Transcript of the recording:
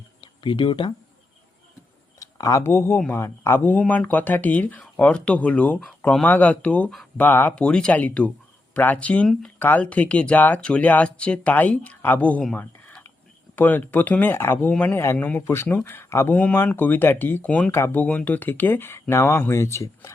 ভিডিওটা। আবহমান, আবহমান কথাটির অর্থ হলো ক্রমাগত বা পরিচালিত, প্রাচীন কাল থেকে যা চলে আসছে তাই আবহমান। প্রথমে আবহমানের 1 নম্বর প্রশ্ন, আবহমান কবিতাটি কোন কাব্যগ্রন্থ থেকে নেওয়া হয়েছে?